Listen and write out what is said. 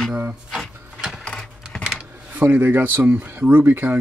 And funny, they got some Rubicon